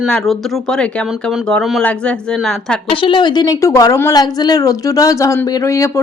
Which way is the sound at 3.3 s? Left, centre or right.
Left.